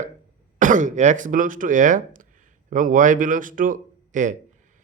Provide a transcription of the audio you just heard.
X belongs to A এবং Y belongs to A.